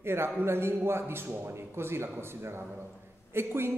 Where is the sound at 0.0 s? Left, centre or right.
Right.